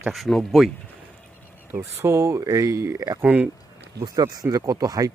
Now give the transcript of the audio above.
190। তো সো এই এখন বুঝতে পারছেন যে কত হাই।